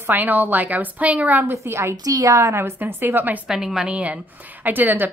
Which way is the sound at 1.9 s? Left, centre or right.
Right.